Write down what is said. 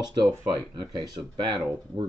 Still fight. Okay, so battle. We're